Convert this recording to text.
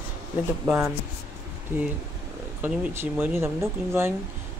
Lên tập đoàn thì có những vị trí mới như giám đốc kinh doanh.